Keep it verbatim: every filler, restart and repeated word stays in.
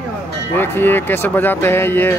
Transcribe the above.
देखिए कैसे बजाते हैं ये।